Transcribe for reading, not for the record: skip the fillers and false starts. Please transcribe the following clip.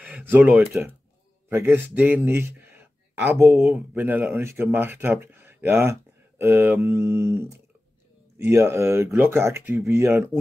So Leute, vergesst den nicht. Abo, wenn ihr das noch nicht gemacht habt. Ja, hier Glocke aktivieren.